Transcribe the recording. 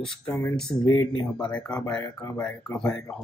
उसका means wait नहीं हो पा रहा है, कब आएगा कब आएगा कब आएगा।